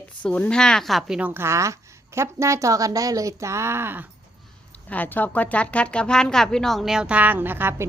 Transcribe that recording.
705 ค่ะพี่น้องคะแคปหน้าจอกันได้เลยจ้า ค่ะชอบก็จัดคัดกระพันค่ะพี่น้องแนวทางนะคะเป็น